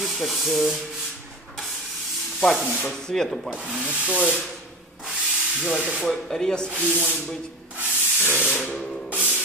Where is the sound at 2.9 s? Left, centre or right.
Centre.